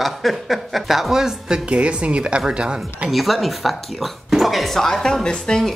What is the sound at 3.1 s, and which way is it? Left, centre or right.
Speech, centre.